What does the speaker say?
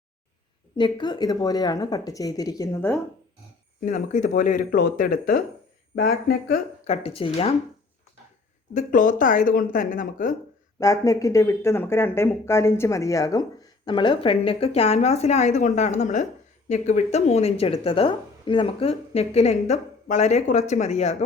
Neck ഇതുപോലെയാണ് cut ചെയ്തിരിക്കുന്നത്. ഇനി നമുക്ക് ഇതുപോലെ ഒരു ക്ലോത്ത് എടുത്ത് back neck cut ചെയ്യാം. ഇത് ക്ലോത്ത് ആയതുകൊണ്ട് തന്നെ നമുക്ക് ബാക്ക് നെക്കിന്റെ വിഡ്ത്ത് നമുക്ക് 2.75 ഇഞ്ച് മതിയാകും. നമ്മൾ ഫ്രണ്ട് നെക്ക് ക്യാൻവാസിലായതുകൊണ്ടാണ് നമ്മൾ നെക്ക് വിഡ്ത്ത് 3 ഇഞ്ച് എടുത്തത്. ഇനി നമുക്ക് നെക്ക് ലെങ്ത് വളരെ കുറച്ച് മതിയാകും.